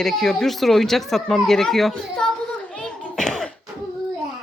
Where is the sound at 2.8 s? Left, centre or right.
Centre.